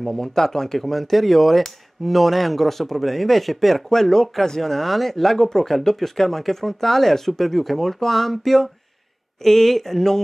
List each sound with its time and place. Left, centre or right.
0.1 s speech: centre
0.7 s speech: centre